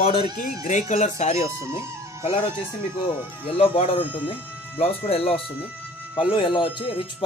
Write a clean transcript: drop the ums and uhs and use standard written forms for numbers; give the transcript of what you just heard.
బార్డర్కి grey colour sari వస్తుంది. Colour వచ్చేసి మీకు ఎల్లో బార్డర్ ఉంటుంది. బ్లౌజ్ కూడా ఎల్లో వస్తుంది. పళ్ళు ఎల్లో వచ్చి రిచ్.